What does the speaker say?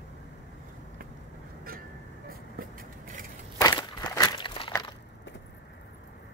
(no speech)